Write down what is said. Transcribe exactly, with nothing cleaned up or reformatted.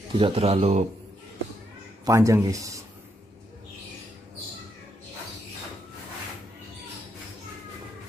Tidak terlalu panjang guys.